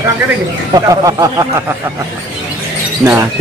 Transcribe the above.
Nah, kene iki. Nah,